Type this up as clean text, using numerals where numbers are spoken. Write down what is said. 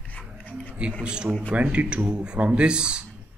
equals to 22. From this